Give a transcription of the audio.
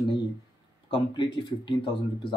नहीं है, completely 15,000 rupees.